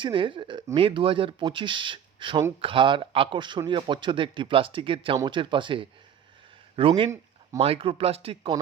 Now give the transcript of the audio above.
মে 2025 সংখ্যার আকর্ষণীয় প্রচ্ছদে একটি প্লাস্টিকের চামচের পাশে রঙিন মাইক্রোপ্লাস্টিক কণা।